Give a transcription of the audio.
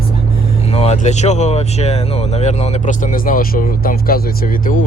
Ну а для чого вообще? Ну, наверное, вони просто не знали, що там вказується в ІТУ.